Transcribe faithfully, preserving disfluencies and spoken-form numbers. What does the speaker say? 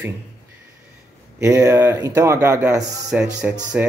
Enfim. É, então H H sete sete sete.